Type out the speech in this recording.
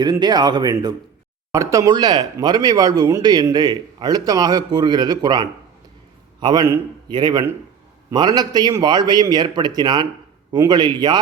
இருந்தே ஆக வேண்டும். அர்த்தமுள்ள மறுமை வாழ்வு உண்டு என்று அழுத்தமாக கூறுகிறது குரான். அவன் இறைவன் மரணத்தையும் வாழ்வையும் ஏற்படுத்தினான். உங்களில் யார்